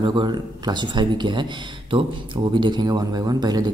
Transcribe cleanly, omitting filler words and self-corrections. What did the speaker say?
को क्लासीफाई भी किया है, तो वो भी देखेंगे one by one. पहले।